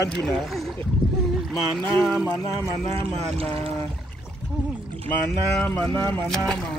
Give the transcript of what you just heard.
Do now. Mana, mana, mana, mana. Mana, mana, mana, mana.